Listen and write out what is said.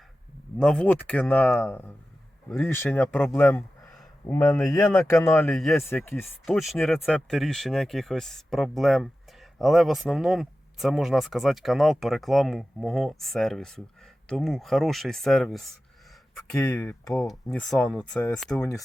Наводки на рішення проблем у мене є на каналі, є якісь точні рецепти рішення якихось проблем. Але в основному це, можна сказати, канал по рекламу мого сервісу. Тому хороший сервіс в Києві по Nissan — це СТО.